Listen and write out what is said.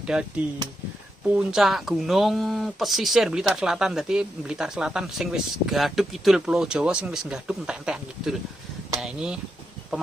Ada di puncak gunung pesisir Blitar Selatan. Jadi Blitar Selatan sing wis gaduk kidul Pulau Jawa, sing wis gaduk entek-entekan kidul. Nah, ini.